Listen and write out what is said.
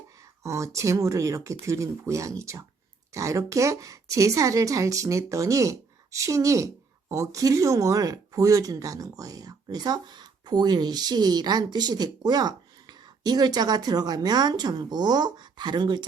제물을 이렇게 드린 모양이죠. 자, 이렇게 제사를 잘 지냈더니 신이 길흉을 보여준다는 거예요. 그래서 보일시란 뜻이 됐고요. 이 글자가 들어가면 전부 다른 글자.